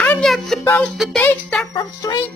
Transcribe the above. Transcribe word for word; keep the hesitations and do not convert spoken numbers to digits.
I'm not supposed to take stuff from strangers.